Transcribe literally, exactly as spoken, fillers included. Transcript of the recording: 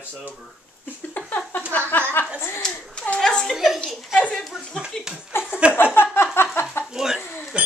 Over. As, as Edward's looking. What?